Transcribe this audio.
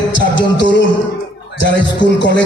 চারজন তরুণ যারা school college.